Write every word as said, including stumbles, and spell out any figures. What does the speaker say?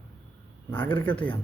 నాగరికత ఎంత.